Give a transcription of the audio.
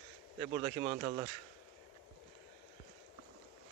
Ve buradaki mantarlar.